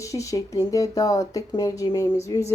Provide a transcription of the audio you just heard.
Şiş şeklinde dağıttık mercimeğimizi.